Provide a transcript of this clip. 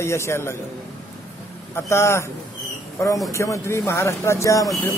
यश यायला लागलं. आता परवा मुख्यमंत्री महाराष्ट्राच्या मंत्रिमंडळ.